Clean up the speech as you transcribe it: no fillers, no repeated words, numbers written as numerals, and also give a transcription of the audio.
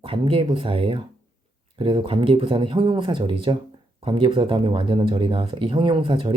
관계부사예요. 그래서 관계부사는 형용사절이죠. 관계부사 다음에 완전한 절이 나와서 이 형용사절이